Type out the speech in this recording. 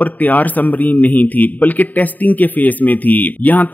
पर तैयार सबमरीन नहीं थी बल्कि टेस्टिंग के फेज में थी। यहाँ।